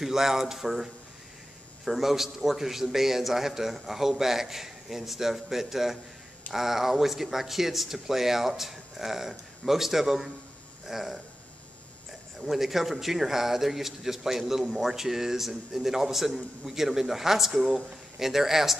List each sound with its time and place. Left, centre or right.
0.0 s speech: centre
1.9 s speech: centre
12.4 s speech: centre